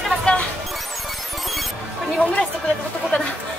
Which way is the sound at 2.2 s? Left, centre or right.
Left.